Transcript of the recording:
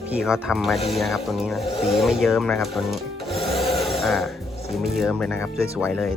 พี่เขาทำมาดีนะครับตัวนี้นะสีไม่เยิ้มนะครับตัวนี้ สีไม่เยิ้มเลยนะครับสวยๆเลย